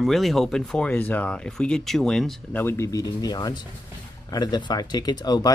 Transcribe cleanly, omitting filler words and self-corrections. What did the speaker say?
I'm really hoping for is if we get 2 wins, that would be beating the odds out of the 5 tickets. Oh, by